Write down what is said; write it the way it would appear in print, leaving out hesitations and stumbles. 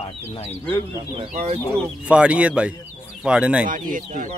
49. 48 by 49.